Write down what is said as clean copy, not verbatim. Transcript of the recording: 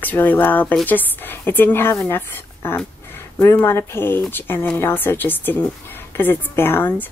Really well, but it didn't have enough room on a page, and then it also just didn't, because it's bound.